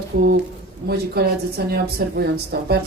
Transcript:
Młodzi koledzy, co nie obserwując to. Bardzo.